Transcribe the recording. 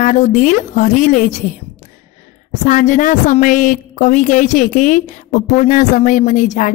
મારું દિલ હરી લે છે. સાંજના સમયે કવિ કહે છે કે બપોરના સમયે મને ઝાડ.